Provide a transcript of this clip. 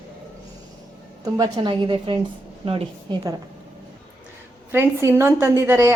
ತುಂಬ ಚೆನ್ನಾಗಿದೆ ಫ್ರೆಂಡ್ಸ್, ನೋಡಿ ಈ ಥರ. ಫ್ರೆಂಡ್ಸ್, ಇನ್ನೊಂದು ತಂದಿದ್ದಾರೆ.